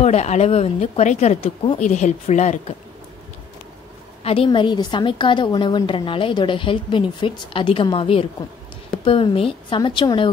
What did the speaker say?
அளவை வந்து குறைக்கிறதுக்கும் இது ஹெல்ப்ஃபுல்லாக இருக்குது. அதே மாதிரி இது சமைக்காத உணவுன்றனால இதோட ஹெல்த் பெனிஃபிட்ஸ் அதிகமாகவே இருக்கும். எப்பவுமே சமைச்ச உணவு.